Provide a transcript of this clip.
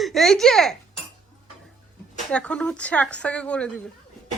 এই যে এখন হচ্ছে আকসাকে করে দিবে।